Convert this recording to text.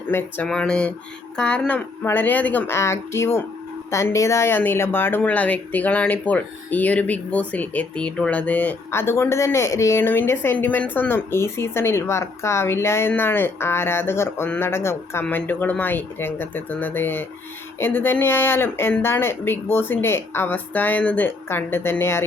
മെച്ചമാണ്. കാരണം വളരെയധികം ആക്റ്റീവും തന്റേതായ നിലപാടുമുള്ള വ്യക്തികളാണിപ്പോൾ ഈ ഒരു ബിഗ് ബോസിൽ എത്തിയിട്ടുള്ളത്. അതുകൊണ്ട് തന്നെ രേണുവിന്റെ സെൻറ്റിമെൻറ്റ്സ് ഒന്നും ഈ സീസണിൽ വർക്കാവില്ല എന്നാണ് ആരാധകർ ഒന്നടങ്കം കമൻറ്റുകളുമായി രംഗത്തെത്തുന്നത്. എന്തു തന്നെയായാലും എന്താണ് ബിഗ് ബോസിന്റെ അവസ്ഥ എന്നത് കണ്ട് തന്നെ അറിയാം.